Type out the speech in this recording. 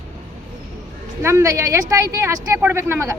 ನಮ್ದು ಎಷ್ಟೈತಿ ಅಷ್ಟೇ ಕೊಡ್ಬೇಕು ನಮಗೆ.